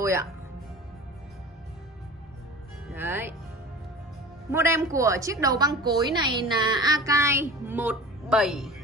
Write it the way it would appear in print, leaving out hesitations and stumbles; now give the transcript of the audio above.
Rồi ạ. Đấy. Model của chiếc đầu băng cối này là Akai 17.